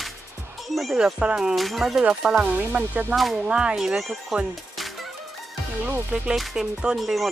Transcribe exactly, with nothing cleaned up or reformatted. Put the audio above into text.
มะเดื่อฝรั่งมะเดื่อฝรั่งนี่มันจะเน่าง่ายนะทุกคน ยังลูกเล็กๆเต็มต้นไปหมด